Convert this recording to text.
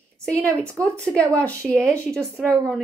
So, you know, it's good to go as she is. You just throw her on.